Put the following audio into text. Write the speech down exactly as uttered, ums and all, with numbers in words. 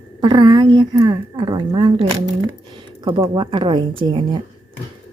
ปลาร้าเงี้ยค่ะ อร่อยมากเลยอันนี้เขาบอกว่าอร่อยจริงๆอันเนี้ย